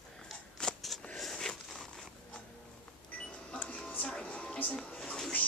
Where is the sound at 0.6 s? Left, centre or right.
Left.